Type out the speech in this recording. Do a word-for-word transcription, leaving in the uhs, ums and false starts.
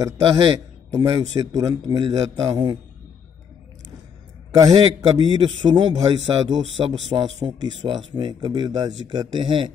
करता है तो मैं उसे तुरंत मिल जाता हूँ। कहे कबीर सुनो भाई साधो, सब श्वासों की श्वास में। कबीरदास जी कहते हैं।